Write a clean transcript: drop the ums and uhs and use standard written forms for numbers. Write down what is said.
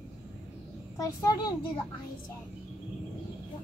But I still didn't do the eyes yet.